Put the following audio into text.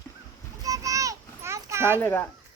చాలేరా.